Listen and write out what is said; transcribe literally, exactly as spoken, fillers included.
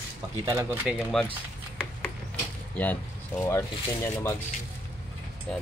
Makita lang konti yung mags. Yan. So R fifteen yan na mags. Yan.